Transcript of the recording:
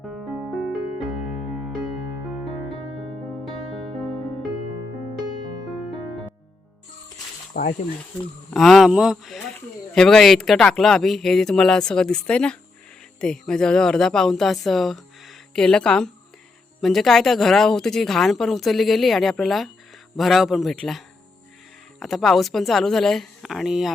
पायाचे मोठे. हां, मग हे बघा, इतकं टाकलं आम्ही. हे जे तुम्हाला सगळं दिसतंय ना ते, म्हणजे जवळजवळ अर्धा पाऊण तास केलं काम. म्हणजे काय, त्या घराभोवतीची घाण पण उचलली गेली आणि आपल्याला भराव पण भेटला. आता पाऊस पण चालू झाला आहे आणि.